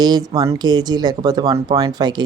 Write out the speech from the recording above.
1 kg లేకపోతే 1.5 kg.